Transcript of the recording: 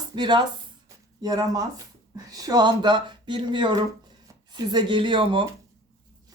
Biraz yaramaz. Şu anda bilmiyorum size geliyor mu?